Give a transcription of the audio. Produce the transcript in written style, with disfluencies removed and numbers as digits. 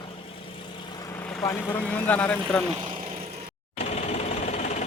पाणी भरून घेऊन जाणार आहे मित्रांनो.